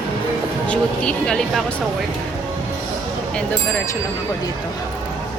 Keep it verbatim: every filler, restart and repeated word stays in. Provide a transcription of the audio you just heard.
Duty. Galing pa ako sa work. And dumiretso lang ako dito.